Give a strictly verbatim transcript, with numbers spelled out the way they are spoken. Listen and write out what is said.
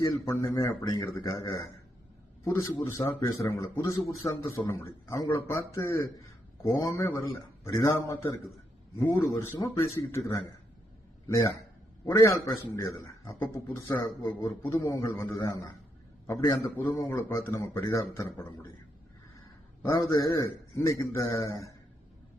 பண்ணுமே அப்படிங்கிறதுக்காக புதுசு புதுசா பேசுறவங்கள புதுசு புதுசான்னு தான் சொல்ல முடியும். அவங்கள பார்த்து கோவமே வரல, பரிதாபமா தான் இருக்குது. நூறு வருஷமா பேசிக்கிட்டு இருக்கிறாங்க இல்லையா? ஒரே ஆள் பேச முடியாதுல்ல. அப்பப்போ புதுசா ஒரு புதுமுகங்கள் வந்துதான் அப்படி அந்த புதுமுகங்களை பார்த்து நம்ம பரிதாபத்தனப்பட முடியும். அதாவது இன்னைக்கு இந்த